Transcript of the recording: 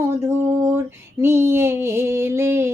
মধুর নিয়ে এলে।